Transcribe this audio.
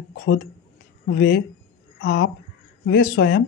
खुद, वे, आप, वे स्वयं।